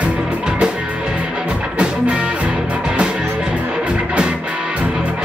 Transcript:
(no speech)